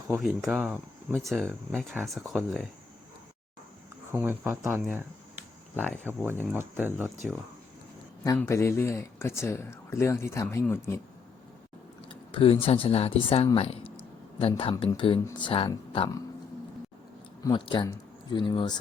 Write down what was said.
หัวหินก็ไม่เจอแม่ค้าสักคนเลย คงเป็นเพราะตอนเนี้ยหลายขบวนยังงดเดินรถอยู่ นั่งไปเรื่อยๆ ก็เจอเรื่องที่ทำให้หงุดหงิด พื้นชานชาลาที่สร้างใหม่ ดันทำเป็นพื้นชานต่ำ หมดกัน ยูนิเวอร์แซ